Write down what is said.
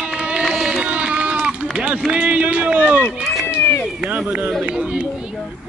Bien joué, Yo-Yo. Bien, bonhomme, Mikey.